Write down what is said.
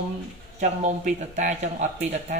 ចង់មុំពីតតាចង់អត់ពីតតា។